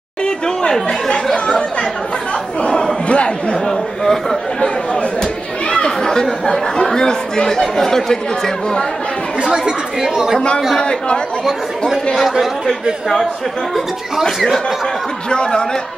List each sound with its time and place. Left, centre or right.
0.2 s chatter: left
1.3 s speech: left
2.7 s chatter: centre
3.1 s speech: left
3.5 s a man's voice: centre
5.2 s chatter: left
5.9 s chatter: centre
6.4 s speech: left
9.4 s speech: right
10.8 s speech: left
12.2 s speech: centre
15.2 s speech: left